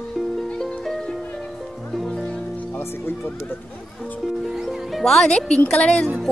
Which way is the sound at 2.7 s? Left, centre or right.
Left.